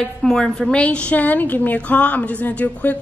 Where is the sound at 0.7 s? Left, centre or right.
Left.